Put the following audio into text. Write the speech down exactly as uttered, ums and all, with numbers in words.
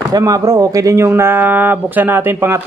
Yan mga bro, okay din yung nabuksan natin pangatlo.